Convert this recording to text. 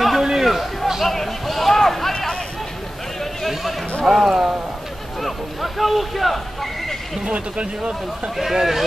Juli. Ah. No me tocó el chivote. Claro.